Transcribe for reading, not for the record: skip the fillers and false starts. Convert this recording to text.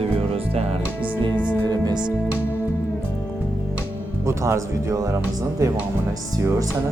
Seviyoruz değerli izleyicilerimiz. Bu tarz videolarımızın devamını istiyorsanız.